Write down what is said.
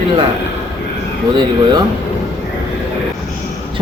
힐라 모델이고요.